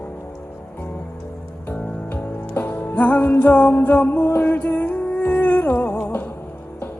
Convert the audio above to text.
나는 점점 물들어.